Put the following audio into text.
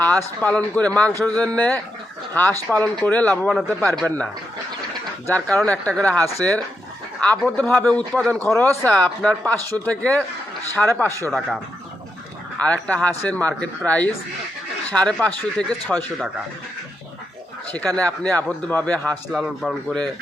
হাঁস পালন করে মাংসের জন্যে হাঁস পালন করে লাভবান হতে পারবেন না, যার কারণ একটা করে হাঁসের আবদ্ধভাবে উৎপাদন খরচ আপনার 500 থেকে 550 টাকা, আর একটা হাঁসের মার্কেট প্রাইস 550 থেকে 600 টাকা। সেখানে আপনি আবদ্ধভাবে হাঁস লালন পালন করে।